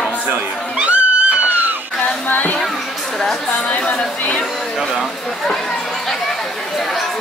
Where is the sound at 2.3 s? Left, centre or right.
Left.